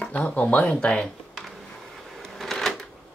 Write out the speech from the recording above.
Đó, còn mới hoàn toàn.